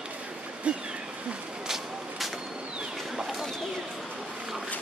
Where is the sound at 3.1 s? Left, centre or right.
Centre.